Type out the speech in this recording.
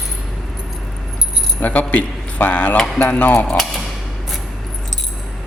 แล้วก็ปิดฝาล็อกด้านนอกออก